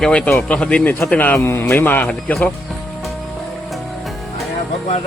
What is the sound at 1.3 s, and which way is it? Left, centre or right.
Speech, left.